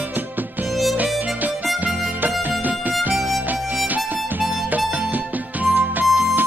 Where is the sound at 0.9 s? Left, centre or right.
Right.